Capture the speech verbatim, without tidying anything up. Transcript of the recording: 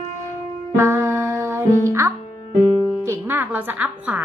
ปารี up เก่งมากเราจะ up ขวา